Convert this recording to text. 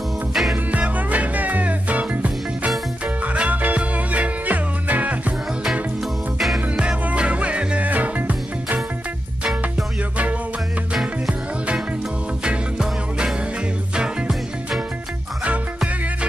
In every day. And I'm losing you now. In every way now. Don't you go away, baby. Don't you leave me, baby. And I'm begging.